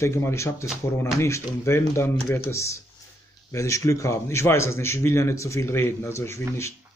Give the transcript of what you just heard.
Denke mal, ich habe das Corona nicht. Und wenn, dann werde ich Glück haben. Ich weiß es nicht, ich will ja nicht zu viel reden. Also ich will nicht.